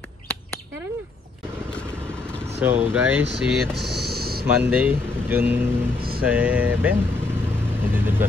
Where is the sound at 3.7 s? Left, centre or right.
Right.